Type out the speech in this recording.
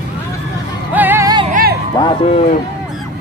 Masih.